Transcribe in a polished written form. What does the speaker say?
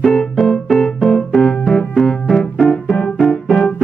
(no speech)